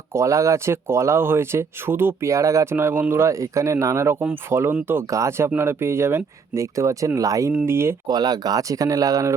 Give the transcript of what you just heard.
কলা গাছে কলাও হয়েছে। শুধু পেয়ারা গাছ নয় বন্ধুরা, এখানে নানা রকম ফলন্ত গাছ আপনারা পেয়ে যাবেন। দেখতে পাচ্ছেন লাইন দিয়ে কলা গাছ এখানে লাগানো।